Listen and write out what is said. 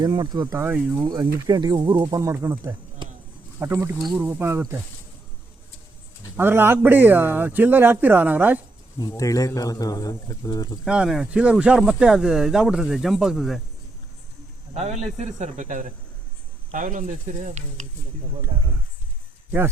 ಏನು ಮಾಡ್ತದೆ ಗೊತ್ತಾ? ಇವು ಹಂಗೆ ಇಟ್ಕೊಂಡಿಗೆ ಉಗುರು ಓಪನ್ ಮಾಡ್ಕೊಳುತ್ತೆ, ಆಟೋಮೆಟಿಕ್ ಉಗುರು ಓಪನ್ ಆಗುತ್ತೆ. ಅದ್ರಲ್ಲಿ ಹಾಕ್ಬಿಡಿ, ಚೀಲದಲ್ಲಿ ಹಾಕ್ತೀರಾ ನಾಗರಾಜ್? ತೆಳೆಯಕ್ಕಾಗಲ್ಲ ಸರ್. ಹಾಂ, ಚೀಲದಲ್ಲಿ ಹುಷಾರು, ಮತ್ತೆ ಅದು ಇದಾಗ್ಬಿಡ್ತದೆ, ಜಂಪ್ ಆಗ್ತದೆ. ತಾವೆಲ್ಲ ಹೆಸರಿ ಸರ್, ಬೇಕಾದ್ರೆ ತಾವೆಲ್ಲ ಒಂದು ಹೆಸರಿ ಅದು. ಯಾ.